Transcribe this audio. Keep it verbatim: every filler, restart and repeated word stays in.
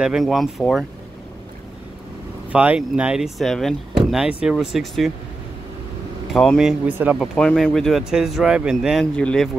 Seven one four, five nine seven, nine zero six two. Call me, we set up appointment, we do a test drive, and then you leave.